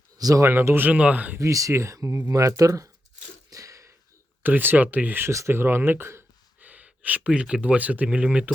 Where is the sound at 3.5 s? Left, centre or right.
Right.